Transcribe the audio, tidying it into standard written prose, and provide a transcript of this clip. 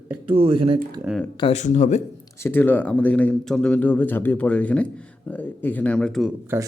একটু এখানে কারেকশন হবে, সেটি হলো আমাদের এখানে চন্দ্রবিন্দু হবে, ঝাঁপিয়ে পড়ে এখানে আমরা একটু।